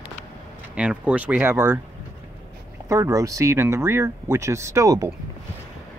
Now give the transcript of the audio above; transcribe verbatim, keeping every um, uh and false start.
And of course we have our third row seat in the rear, which is stowable.